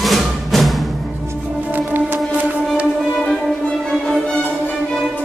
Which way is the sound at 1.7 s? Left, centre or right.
Right.